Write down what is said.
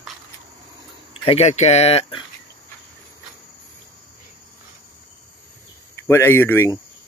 Hai kakak. What are you doing?